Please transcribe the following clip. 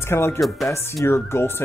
It's kind of like your best year goal